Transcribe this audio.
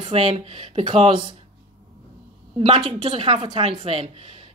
Frame, because magic doesn't have a time frame.